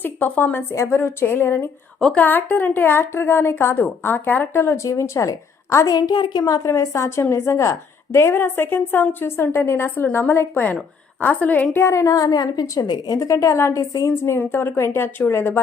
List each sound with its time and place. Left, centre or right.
0.0 s speech: left
0.7 s a woman's voice: left
5.9 s a woman's voice: left
6.4 s a woman's voice: left
6.7 s a woman's voice: left
11.8 s speech: left
12.1 s a woman's voice: left